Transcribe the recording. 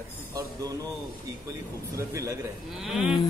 और दोनों इक्वली खूबसूरत भी लग रहे हैं।